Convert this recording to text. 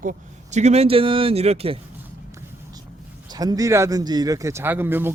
지금 현재는 이렇게 잔디라든지 이렇게 작은 묘목.